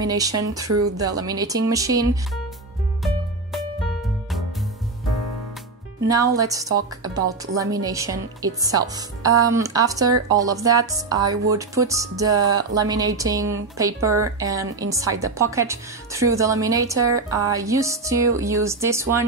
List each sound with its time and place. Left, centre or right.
0.0 s a woman's voice: centre
0.7 s speech: right
0.9 s a woman's voice: centre
5.9 s a woman's voice: centre